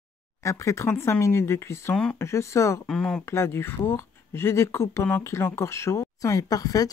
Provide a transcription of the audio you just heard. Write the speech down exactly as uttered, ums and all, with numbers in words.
Après trente-cinq minutes de cuisson, je sors mon plat du four. Je découpe pendant qu'il est encore chaud. La cuisson est parfaite.